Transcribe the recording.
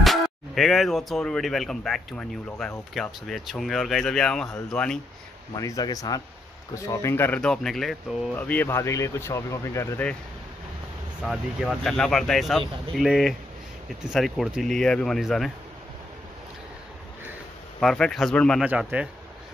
Hey guys, what's up everybody, welcome back to my new vlog. I hope कि आप सभी अच्छे होंगे। और गाइस अभी आया हूँ हल्द्वानी मनीष दा के साथ, कुछ शॉपिंग कर रहे थे अपने के लिए। तो अभी ये भाभी के लिए कुछ शॉपिंग वॉपिंग कर रहे थे, शादी के बाद करना पड़ता है ये सब। के लिए इतनी सारी कुर्ती ली है अभी मनीष दा ने। परफेक्ट हस्बैंड बनना चाहते हैं।